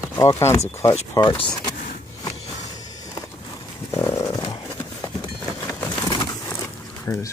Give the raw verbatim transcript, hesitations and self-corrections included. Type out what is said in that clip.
All kinds of clutch parts. Uh,